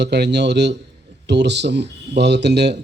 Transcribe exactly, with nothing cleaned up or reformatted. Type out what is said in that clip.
കഴിഞ്ഞ ഒരു ടൂറിസം ഭാഗത്തിന്റെ.